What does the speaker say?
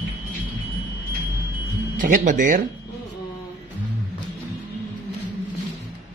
Sakit ba, Der? Oo.